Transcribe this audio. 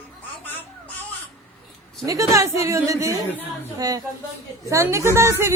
Ne kadar seviyorsun dedeyi? He. Sen ne kadar seviyorsun?